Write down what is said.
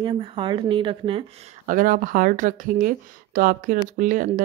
हमें हार्ड नहीं रखना है। अगर आप हार्ड रखेंगे तो आपके रसगुल्ले अंदर।